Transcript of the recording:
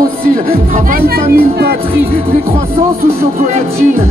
Fossile, travail, famine, patrie, décroissance ou chocolatine.